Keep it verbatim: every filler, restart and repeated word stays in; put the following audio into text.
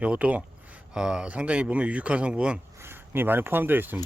이것도 아, 상당히 몸에 유익한 성분이 많이 포함되어 있습니다.